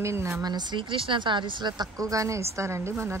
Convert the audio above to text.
Mean మన శ్రీకృష్ణ శారీస్లో తక్కువగానే ఇస్తారండి. మన